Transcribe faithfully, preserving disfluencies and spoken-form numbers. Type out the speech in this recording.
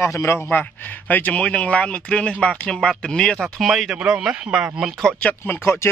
អស់តែម្ដងបាទ។ ហើយជាមួយនឹងឡានមួយគ្រឿងនេះបាទ ខ្ញុំបាទធានាថាថ្មីតែម្ដងណាបាទ មិនខកចិត្តមិនខកជើង។